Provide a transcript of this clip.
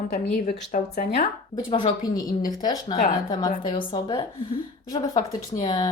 Kątem jej wykształcenia. Być może opinii innych też na temat tej osoby, żeby faktycznie.